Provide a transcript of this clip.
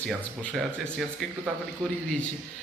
সিয়ান্স বসে আছে, সিয়ান্সকে একটু তাড়াতাড়ি করিয়ে দিয়েছি।